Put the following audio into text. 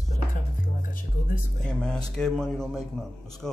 But I kind of feel like I should go this way. Hey man, scared money don't make none. Let's go.